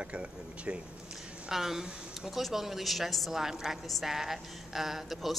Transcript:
And King. Well, Coach Bolden really stressed a lot in practice that the post